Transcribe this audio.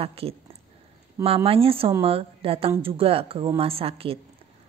Sakit. Mamanya Sommer datang juga ke rumah sakit.